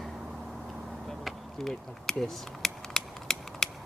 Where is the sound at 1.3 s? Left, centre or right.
Centre.